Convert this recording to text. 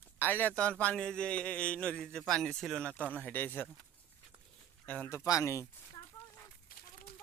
আইলে তখন পানি যে এই নদীতে পানি ছিল না, তখন হেঁটেছে, এখন তো পানি।